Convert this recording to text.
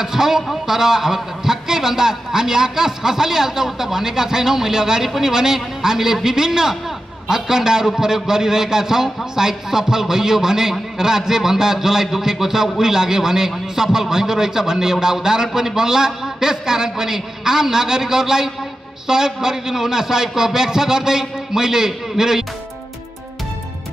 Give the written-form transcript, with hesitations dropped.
छौँ, तर अब ठ्याक्कै भन्दा हामी आकाश खसालिहाल्छौँ त भनेका छैनौँ। मैले अगाडि पनि भने हामीले विभिन्न हत्कण्डाहरू प्रयोग गरिरहेका छौँ। सायद सफल भइयो भने राज्यभन्दा जसलाई दुखेको छ उही लाग्यो भने सफल भइदो रहेछ भन्ने एउटा उदाहरण पनि बन्ला। त्यसकारण पनि आम नागरिकहरूलाई सहयोग गरिदिनु हुन सहयोगको अपेक्षा गर्दै मैले मेरो।